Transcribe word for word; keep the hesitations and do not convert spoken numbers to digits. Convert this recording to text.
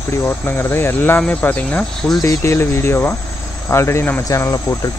எப்படி ஓட்டணுங்கிறது எல்லாமே பார்த்திங்கன்னா ஃபுல் டீட்டெயில் வீடியோவாக ஆல்ரெடி நம்ம சேனலில் போட்டிருக்கு.